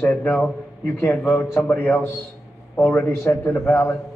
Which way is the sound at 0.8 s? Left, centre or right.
Left.